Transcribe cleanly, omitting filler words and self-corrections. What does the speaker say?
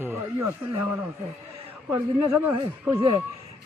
ই আছে, লেখাপড়া আছে। ওর জিনিস কইছে।